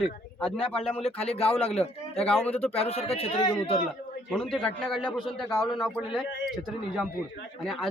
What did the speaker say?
आज्ञा पाडल्यामुळे खाली गाव लागलं, त्या गावामध्ये तो प्यारूसारखा छत्री घेऊन उतरला. म्हणून ते घटना घडल्यापासून त्या गावाला नाव पडलेलं आहे छत्री निजामपूर. आणि आज.